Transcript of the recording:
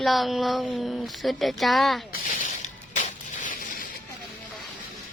ลองลงสุดเด้อจ้า